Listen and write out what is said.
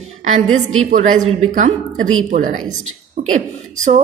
And this depolarized will become repolarized. Okay, so